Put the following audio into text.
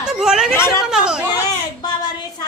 তো ভরে গেছে মনে হয়। বাবারে।